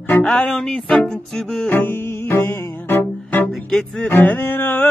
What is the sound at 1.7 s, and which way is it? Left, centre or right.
Music, left.